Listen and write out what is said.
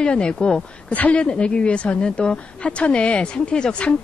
살려내고 그 살려내기 위해서는 또 하천의 생태적